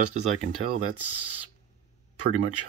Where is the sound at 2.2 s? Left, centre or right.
Right.